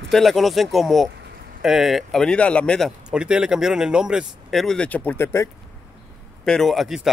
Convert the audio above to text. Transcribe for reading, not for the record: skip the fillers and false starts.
Ustedes la conocen como Avenida Alameda. Ahorita ya le cambiaron el nombre, es Héroes de Chapultepec. Pero aquí está.